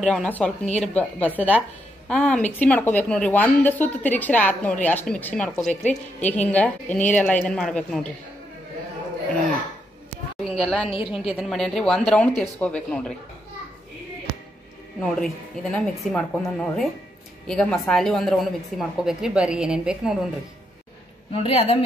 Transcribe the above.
ಅವನ್ನ ಸ್ವಲ್ಪ ನೀರು ಬಸದ ಮಿಕ್ಸಿ ಮಾಡ್ಕೋಬೇಕು ನೋಡ್ರಿ. ಒಂದು ಸುತ್ತು ತಿರುಗ್ಸ್ರ ಆತು ನೋಡ್ರಿ, ಅಷ್ಟು ಮಿಕ್ಸಿ ಮಾಡ್ಕೋಬೇಕ್ರಿ. ಈಗ ಹಿಂಗೆ ನೀರೆಲ್ಲ ಇದನ್ನು ಮಾಡ್ಬೇಕು ನೋಡ್ರಿ. ಹಿಂಗೆಲ್ಲ ನೀರು ಹಿಂಡಿ ಇದನ್ನು ಮಾಡ್ಯಾನ್ರಿ. ಒಂದು ರೌಂಡ್ ತಿರ್ಸ್ಕೋಬೇಕು ನೋಡ್ರಿ. ನೋಡ್ರಿ ಇದನ್ನು ಮಿಕ್ಸಿ ಮಾಡ್ಕೊಂಡ ನೋಡ್ರಿ. ಈಗ ಮಸಾಲೆ ಒಂದು ರೌಂಡ್ ಮಿಕ್ಸಿ ಮಾಡ್ಕೋಬೇಕ್ರಿ. ಬರ್ರಿ ಏನೇನು ಬೇಕು ನೋಡೋಣ್ರಿ. ನೋಡ್ರಿ ಅದ.